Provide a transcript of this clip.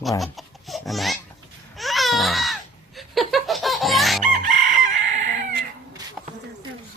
Man. Ana. Oh. Yan.